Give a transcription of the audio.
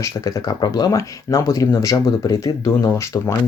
Ж таки така проблема, нам потрібно вже буде перейти до налаштувань.